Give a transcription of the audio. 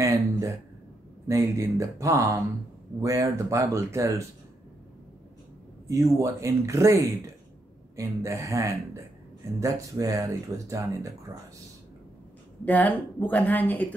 And nailed in the palm, where the Bible tells you were engraved in the hand, and that's where it was done in the cross. Dan bukan hanya itu.